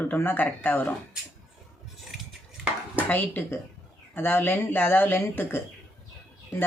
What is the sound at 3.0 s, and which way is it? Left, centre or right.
Speech, left.